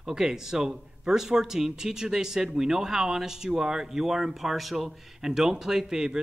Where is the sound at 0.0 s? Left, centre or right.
Centre.